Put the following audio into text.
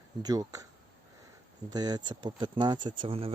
Дюк. Здається, по 15, це вони.